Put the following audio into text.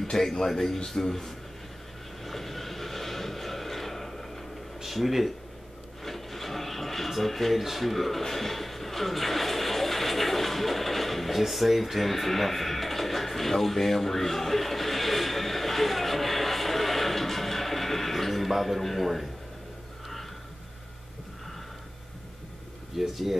Mutating like they used to. Shoot it. It's okay to shoot it. You just saved him for nothing. For no damn reason. Didn't even bother to warn him. Just, yeah.